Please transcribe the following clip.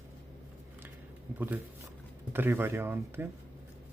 Буде три варіанти.